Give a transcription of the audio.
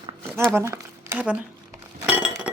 Ver bana. Ver bana.